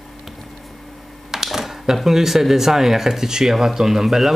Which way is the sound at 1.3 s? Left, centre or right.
Centre.